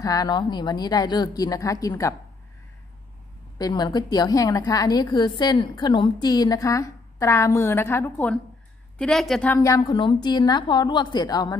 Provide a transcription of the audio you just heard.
คะเนาะนี่วันนี้ได้เลิกกินนะคะ กินกับ เป็นเหมือนก๋วยเตี๋ยวแห้งนะคะ อันนี้คือเส้นขนมจีนนะคะ ตรามือนะคะ ทุกคน ที่แรกจะทำยำขนมจีนนะ พอลวกเสร็จเอามัน